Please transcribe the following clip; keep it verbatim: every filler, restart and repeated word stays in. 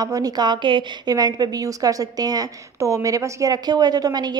आप निकाह के इवेंट पे भी यूज़ कर सकते हैं। तो मेरे पास ये रखे हुए थे तो मैंने ये।